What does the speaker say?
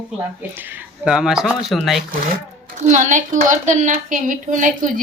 તો આમાં શું શું નાખ્યું છે? એમાં નાખ્યું હળદર નાખી, મીઠું નાખ્યું.